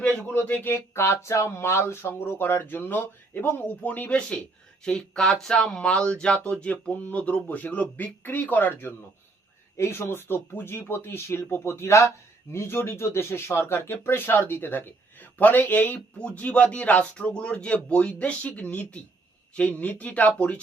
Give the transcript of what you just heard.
উপনিবেশগুলো থেকে কাঁচা মাল সংগ্রহ করার জন্য এবং উপনিবেশে সেই কাঁচা মালজাত যে পণ্যদ্রব্য সেগুলো বিক্রি করার জন্য এই সমস্ত পুঁজিপতি শিল্পপতিরা নিজ নিজ দেশের সরকারকে প্রেসার দিতে থাকে। ফলে এই পুঁজিবাদী রাষ্ট্রগুলোর যে বৈদেশিক নীতি, সেই নীতিটা।